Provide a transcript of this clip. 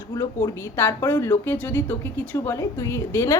গুলো করবি, তারপরেও লোকে যদি তোকে কিছু বলে তুই দে না।